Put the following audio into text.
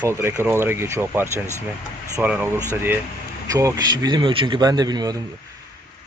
Tracker olarak geçiyor o parçanın ismi. Soran olursa diye. Çoğu kişi bilmiyor çünkü ben de bilmiyordum.